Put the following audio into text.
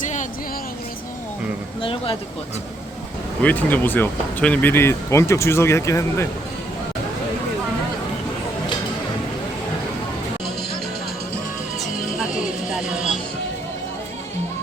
지하라 그래서 내려가야 될 것 같아. Waiting 좀 보세요. 저희는 미리 원격 줄서기 했긴 했는데. 중하게 기다려요.